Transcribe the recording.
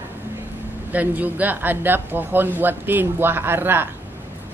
Dan juga ada pohon buah tin, buah ara.